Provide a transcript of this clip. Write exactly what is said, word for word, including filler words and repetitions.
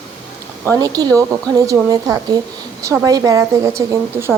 অনেকই লোক ওখানে জমে থাকে, সবাই বেড়াতে গেছে কিন্তু সব।